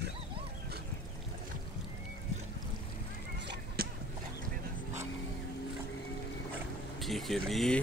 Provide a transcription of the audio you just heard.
Pique ali.